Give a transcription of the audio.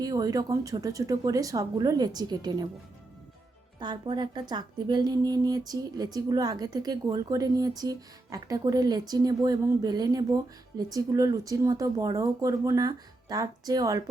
ওই রকম ছোট ছোট করে সবগুলো লেচি কেটে নেব। তারপর একটা চাকতি বেলনি নিয়ে নিয়েছি। লেচিগুলো আগে থেকে গোল করে নিয়েছি। একটা করে লেচি নেব এবং বেলে নেব। লেচিগুলো লুচির মতো বড়ও করব না, তার চেয়ে অল্প।